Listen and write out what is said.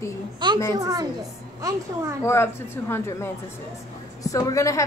And mantises. 200. And 200. Or up to 200 mantises. So we're going to have